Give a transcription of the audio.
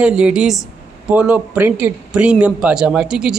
Ladies polo printed premium पाजामा, ठीक है जी।